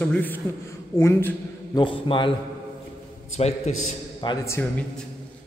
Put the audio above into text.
Zum Lüften und nochmal zweites Badezimmer mit.